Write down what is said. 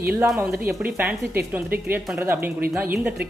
இல்லாம வந்துட்டு எப்படி ஃபேன்சி டெக்ஸ்ட் வந்துட்டு கிரியேட் பண்றது அப்படின்னு கூடிய தான் இந்த ட்ரிக்.